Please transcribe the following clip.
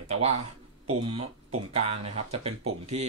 แต่ว่าปุ่มกลางนะครับ จะเป็นปุ่มที่